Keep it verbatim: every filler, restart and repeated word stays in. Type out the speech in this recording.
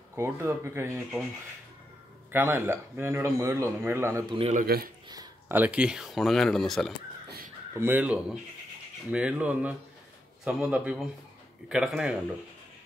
Coat തപ്പിക്കഴിഞ്ഞപ്പം കാണാനില്ല. അപ്പം ഞാനിവിടെ മേളിൽ വന്നു. മേളിലാണ് തുണികളൊക്കെ അലക്കി ഉണങ്ങാനിടുന്ന സ്ഥലം. അപ്പം മേളിൽ വന്നു. മേളിൽ വന്ന് സംഭവം തപ്പിയപ്പം കിടക്കണേ കണ്ടു.